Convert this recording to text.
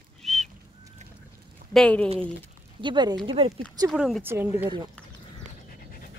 டேய் டேய் டேய், இங்கே பாரு, இங்கே பாரு, பிச்சு போடுவோம் பிச்சு ரெண்டு பேரையும்.